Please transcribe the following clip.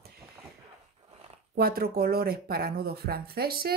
4 colores para nudos franceses.